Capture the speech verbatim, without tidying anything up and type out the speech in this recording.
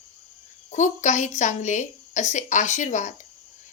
खूप काही चांगले असे आशीर्वाद.